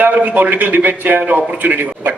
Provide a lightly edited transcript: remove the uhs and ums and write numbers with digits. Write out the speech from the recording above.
എല്ലാവർക്കും political debate ചെയ്യാൻ ഒരു ഓപ്പർച്യൂണിറ്റി.